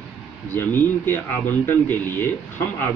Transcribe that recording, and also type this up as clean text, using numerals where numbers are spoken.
जमीन के आवंटन के लिए हम।